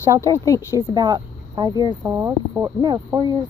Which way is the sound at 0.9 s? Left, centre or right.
Centre.